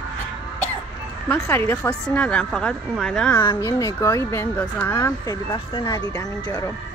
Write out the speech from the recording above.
من خرید خاصی ندارم، فقط اومدم یه نگاهی بندازم، خیلی وقت ندیدم اینجا رو.